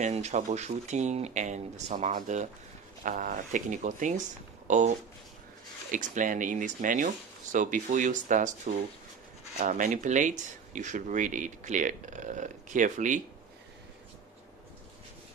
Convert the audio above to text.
Troubleshooting and some other technical things all explained in this manual. So before you start to manipulate, you should read it carefully.